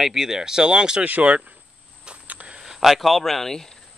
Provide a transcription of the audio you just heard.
Might be there. So long story short, I call Brownie.